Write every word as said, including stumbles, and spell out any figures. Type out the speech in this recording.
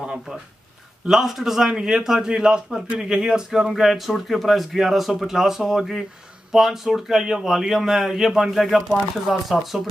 वहां पर। Last design ये था जी। लास्ट पर फिर यही अर्ज करूंगा, एक सूट की प्राइस ग्यारह सौ पचास होगी। पांच सूट का ये वॉल्यूम है, ये बन जाएगा पांच हजार सात सौ।